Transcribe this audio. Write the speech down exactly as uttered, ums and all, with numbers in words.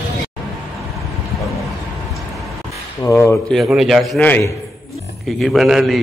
ও, তুই এখনো যাস নাই? কি কি বানালি?